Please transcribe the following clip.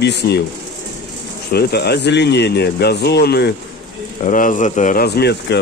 Объяснил, что это озеленение, газоны, разметка.